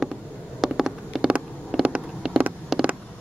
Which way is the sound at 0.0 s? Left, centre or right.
Centre.